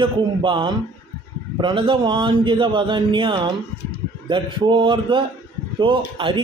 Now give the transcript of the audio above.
கும்பாம் பிரணதவாஞ்சிதவதன்யாம் தட்சோர்த்வ தோ.